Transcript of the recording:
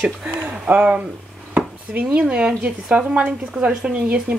Свинины. Дети сразу маленькие сказали, что они есть не